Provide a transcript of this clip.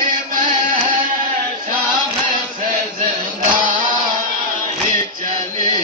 मैं शाम से जिंदा ही चली।